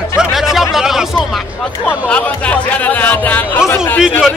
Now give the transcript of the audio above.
Mɛkyia blogger, wo so ma. Woso video.